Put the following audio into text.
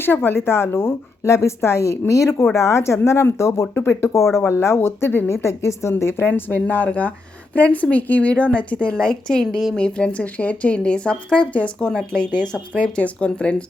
ఫలితాలు లభిస్తాయి. మీరు కూడా చందనంతో బొట్టు పెట్టుకోవడం వల్ల ఒత్తిడిని తగ్గిస్తుంది. ఫ్రెండ్స్, విన్నారుగా. ఫ్రెండ్స్, మీకు ఈ వీడియో నచ్చితే లైక్ చేయండి, మీ ఫ్రెండ్స్కి షేర్ చేయండి. సబ్స్క్రైబ్ చేసుకోనట్లయితే సబ్స్క్రైబ్ చేసుకోండి ఫ్రెండ్స్.